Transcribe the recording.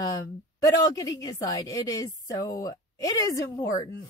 But all kidding aside, it is important.